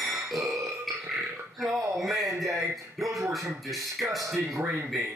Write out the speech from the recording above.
Oh, man, Daddy, those were some disgusting green beans.